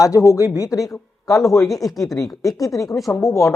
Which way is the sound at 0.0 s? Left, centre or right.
Left.